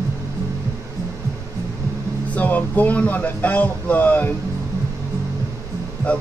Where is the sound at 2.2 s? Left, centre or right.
Centre.